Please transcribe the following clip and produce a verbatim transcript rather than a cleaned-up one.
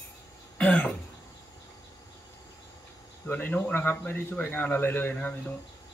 ส่วนไอ้นุนะครับ ไม่ได้ช่วยงานอะไรเลยนะครับไอ้นุ